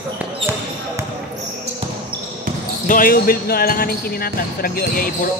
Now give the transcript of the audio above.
No ayo bil, no alanganin kini natan, sarag yo ya